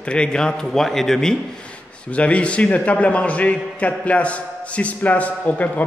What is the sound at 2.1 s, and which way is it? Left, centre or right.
A man's voice, centre.